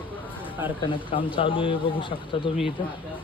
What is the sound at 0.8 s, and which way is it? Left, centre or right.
Speech, centre.